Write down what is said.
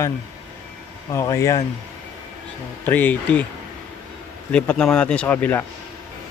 Okay yan. So 380. Lipat naman natin sa kabila.